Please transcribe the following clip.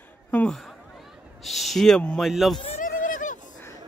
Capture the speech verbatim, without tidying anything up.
She my love.